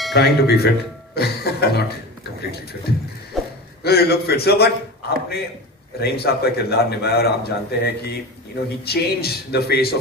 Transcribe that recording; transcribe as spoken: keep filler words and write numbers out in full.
Trying to be fit, not completely fit. No, you look fit, sir, but आपने रहीम साहब का किरदार निभाया और आप जानते हैं कि you know he changed the face of.